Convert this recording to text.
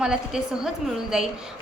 मला तिथे सहज मिळून जाईल.